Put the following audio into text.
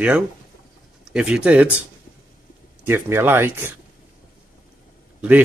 If you did, give me a like, leave